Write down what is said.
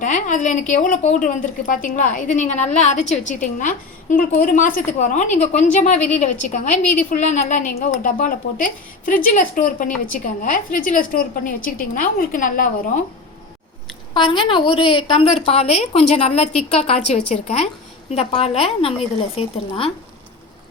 அதில் எனக்கு எவ்வளோ பவுட்ரு வந்திருக்கு பார்த்தீங்களா? இது நீங்கள் நல்லா அரைச்சி வச்சுக்கிட்டிங்கன்னா உங்களுக்கு ஒரு மாதத்துக்கு வரும். நீங்கள் கொஞ்சமாக வெளியில் வச்சுக்கோங்க. மீதி ஃபுல்லாக நல்லா நீங்கள் ஒரு டப்பாவில் போட்டு ஃப்ரிட்ஜில் ஸ்டோர் பண்ணி வச்சுக்கோங்க. ஃப்ரிட்ஜில் ஸ்டோர் பண்ணி வச்சுக்கிட்டிங்கன்னா உங்களுக்கு நல்லா வரும். பாருங்கள், நான் ஒரு டம்ளர் பால் கொஞ்சம் நல்லா திக்காக காய்ச்சி வச்சுருக்கேன். இந்த பாலை நம்ம இதில் சேர்த்துடலாம்.